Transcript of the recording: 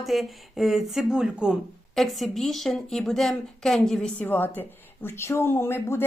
Цибульку Exhibition і будемо кенді висівати. В чому ми будемо?